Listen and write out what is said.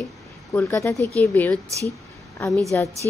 কলকাতা থেকে বেরোচ্ছি, আমি যাচ্ছি।